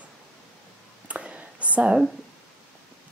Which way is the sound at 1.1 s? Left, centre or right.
Right.